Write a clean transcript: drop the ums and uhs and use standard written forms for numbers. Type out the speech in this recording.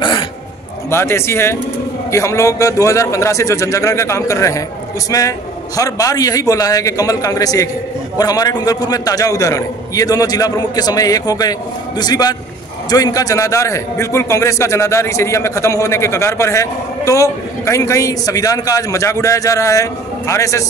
बात ऐसी है कि हम लोग 2015 से जो जनजागरण का काम कर रहे हैं उसमें हर बार यही बोला है कि कमल कांग्रेस एक है, और हमारे डूंगरपुर में ताज़ा उदाहरण है, ये दोनों जिला प्रमुख के समय एक हो गए। दूसरी बात, जो इनका जनाधार है, बिल्कुल कांग्रेस का जनाधार इस एरिया में ख़त्म होने के कगार पर है, तो कहीं कहीं संविधान का आज मजाक उड़ाया जा रहा है। आरएसएस।